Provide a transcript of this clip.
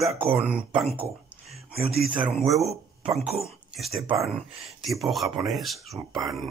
Con panko. Voy a utilizar un huevo panko, este pan tipo japonés, es un pan